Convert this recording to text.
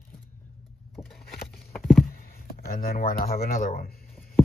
And then why not have another one?